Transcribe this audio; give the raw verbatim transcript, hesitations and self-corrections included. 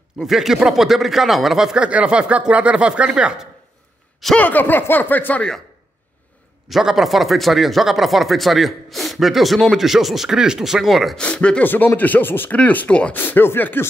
Não vim aqui pra poder brincar, não. Ela vai ficar, ela vai ficar curada, ela vai ficar liberta. Joga pra fora, feitiçaria. Joga pra fora, feitiçaria. Joga pra fora, feitiçaria. Meu Deus, em nome de Jesus Cristo, Senhor. Meu Deus, em nome de Jesus Cristo. Eu vim aqui.